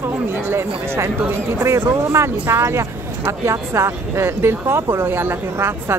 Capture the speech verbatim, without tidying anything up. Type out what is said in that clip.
millenovecentoventitré Roma, l'Italia a Piazza eh, del Popolo e alla terrazza.